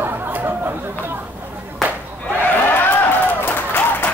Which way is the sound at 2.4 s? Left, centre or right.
Left.